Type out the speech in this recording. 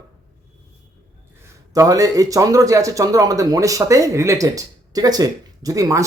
তাহলে এই চন্দ্র যে আছে, চন্দ্র আমাদের মনের সাথে রিলেটেড, ঠিক আছে? যদি।